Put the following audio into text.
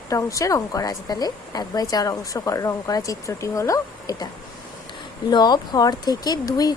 অংশে রং করা আছে, তাহলে 1/4 অংশ রং করা চিত্রটি হলো এটা। লব হর থেকে 2।